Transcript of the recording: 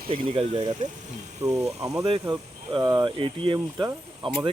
Technical জায়গাতে। তো আমাদের এটিএমটা আমাদের।